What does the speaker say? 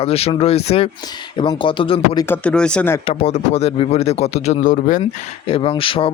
Suggestion রয়েছে এবং কতজন পরীক্ষার্থী রয়েছেন, একটা পদের বিপরীতে কতজন লড়বেন এবং সব।